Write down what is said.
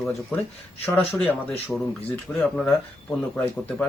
যোগাযোগ করে সরাসরি আমাদের শোরুম ভিজিট করে আপনারা পণ্য ক্রয় করতে পারবেন।